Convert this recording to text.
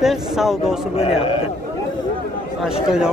Savdosi bo'lyapti. Mana shu qo'ylar.